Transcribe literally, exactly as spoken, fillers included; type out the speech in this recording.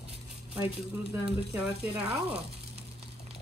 Vai desgrudando aqui a lateral, ó.